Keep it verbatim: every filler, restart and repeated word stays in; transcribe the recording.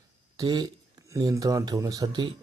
ते नियंत्रणात ठेवण्यासाठी.